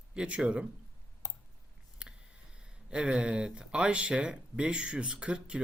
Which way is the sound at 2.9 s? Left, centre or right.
Centre.